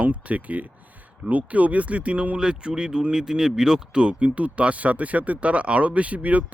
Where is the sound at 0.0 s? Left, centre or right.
Right.